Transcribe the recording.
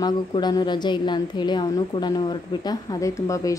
ಮಗು ಕೂಡ ರಜೆ ಇಲ್ಲ ಅಂಥೇಳಿ ಅವನು ಕೂಡ ಹೊರಟ್ಬಿಟ್ಟ. ಅದೇ ತುಂಬ.